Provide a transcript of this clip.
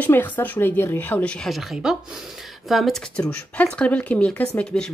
باش ما يخسرش ولا يدير ريحه ولا شي حاجة خايبة، فما تكثروش. بحال تقريبا الكمية، الكاس ما كبيرش.